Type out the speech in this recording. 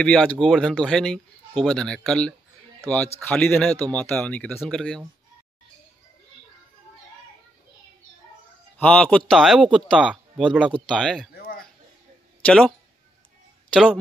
भी आज गोवर्धन तो है नहीं, गोवर्धन है कल, तो आज खाली दिन है तो माता रानी के दर्शन करके आऊँ। हाँ कुत्ता है वो, कुत्ता बहुत बड़ा कुत्ता है। चलो चलो।